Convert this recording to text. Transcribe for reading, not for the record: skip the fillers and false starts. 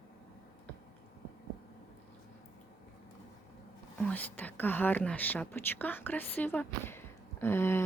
Ось така гарна шапочка красива.